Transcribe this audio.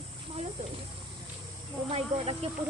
ভালো তো। ও মাই গড, আজকে প্রথম।